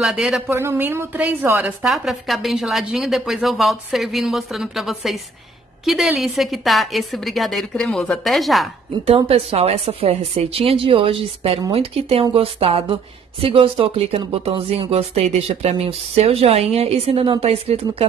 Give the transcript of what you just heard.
Geladeira por no mínimo 3 horas, tá? Pra ficar bem geladinho, depois eu volto servindo, mostrando pra vocês que delícia que tá esse brigadeiro cremoso. Até já! Então, pessoal, essa foi a receitinha de hoje. Espero muito que tenham gostado. Se gostou, clica no botãozinho gostei, deixa pra mim o seu joinha. E se ainda não tá inscrito no canal,